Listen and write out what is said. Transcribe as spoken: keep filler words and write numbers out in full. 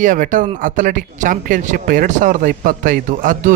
Veteran athletic championship ಎರಡು ಸಾವಿರದ ಇಪ್ಪತ್ತೈದು. ಅದ್ದೂರಿ.